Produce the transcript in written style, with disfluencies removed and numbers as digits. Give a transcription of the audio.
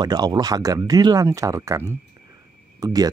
Pada Allah agar dilancarkan kegiatan.